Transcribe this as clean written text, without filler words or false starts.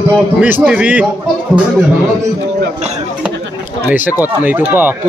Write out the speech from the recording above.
Mistiri Leisekawt nei tu pa.